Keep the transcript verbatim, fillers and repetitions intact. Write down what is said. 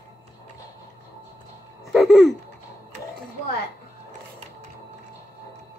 What?